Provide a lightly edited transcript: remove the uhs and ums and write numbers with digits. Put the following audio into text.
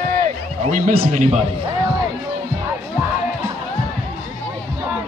Are we missing anybody?